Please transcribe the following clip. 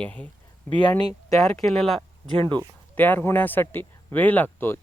आहे. बियाणे तयार केलेला झेंडू तयार होण्यासाठी वेळ लागतो.